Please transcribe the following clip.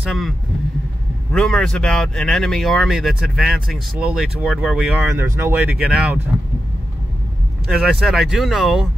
Some rumors about an enemy army that's advancing slowly toward where we are, and there's no way to get out. As I said, I do know.